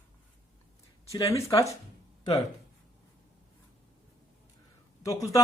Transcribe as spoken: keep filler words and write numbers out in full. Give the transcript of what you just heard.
Çileğimiz kaç? dört. dokuzdan.